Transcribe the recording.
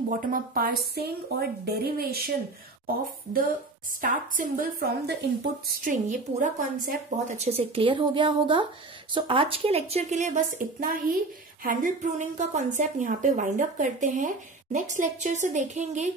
Bottom up parsing और derivation of the start symbol from the input string, ये पूरा concept बहुत अच्छे से क्लियर हो गया होगा। सो आज के लेक्चर के लिए बस इतना ही। हैंडल प्रूनिंग का कॉन्सेप्ट यहाँ पे वाइंड अप करते हैं। नेक्स्ट लेक्चर से देखेंगे।